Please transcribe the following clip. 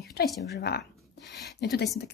Ich częściej używała. No i tutaj są takie